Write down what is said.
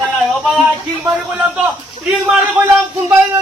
ও ভাই, কিল মারি কইলাম তো, কিল মারি কইলাম, কোন ভাই?